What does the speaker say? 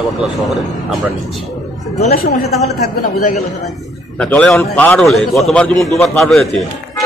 আগরতলা শহরে আমরা নিচ্ছি। জলের সমস্যা তাহলে থাকবে না, বোঝা গেল। না, জলে ফ্লাড হলে, গতবার যেমন দুবার ফ্লাড হয়েছে।